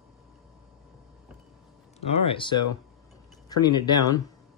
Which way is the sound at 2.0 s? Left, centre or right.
Centre.